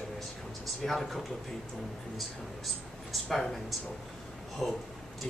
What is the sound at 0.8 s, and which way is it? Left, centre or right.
Speech, centre.